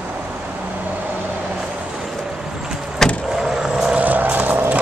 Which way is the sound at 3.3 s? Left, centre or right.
Centre.